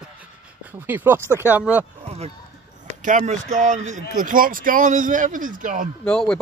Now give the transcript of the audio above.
We've lost the camera. Oh, the camera's gone, the clock's gone, isn't it? Everything's gone. No, we're